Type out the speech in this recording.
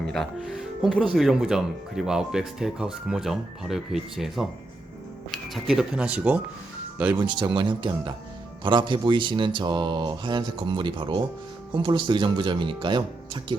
홈플러스 의정부점 그리고 아웃백 스테이크하우스 금호점 바로 옆에 위치해서 찾기도 편하시고 넓은 주차 공간이 함께합니다. 바로 앞에 보이시는 저 하얀색 건물이 바로 홈플러스 의정부점이니까요. 찾기가